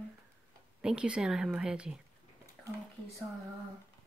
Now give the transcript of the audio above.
Thank you, Santa 한번 해야지. Thank you, Santa.